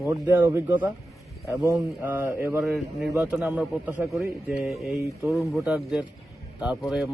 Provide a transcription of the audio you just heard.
Vote দেওয়ার অভিজ্ঞতা এবং এবারের নির্বাচনে আমরা প্রত্যাশা করি যে এই তরুণ ভোটারদের, তারপরে।